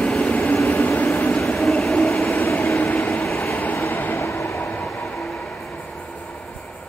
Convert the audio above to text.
(no speech)